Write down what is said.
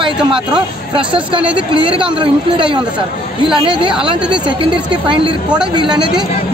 అయితే మాత్రం ఫ్రెషర్స్కి అనేది క్లియర్గా అందులో ఇంక్లూడ్ అయ్యి ఉంది సార్. వీళ్ళు అనేది అలాంటిది సెకండ్ ఇయర్స్కి ఫైనల్ ఇయర్ కూడా వీళ్ళు అనేది.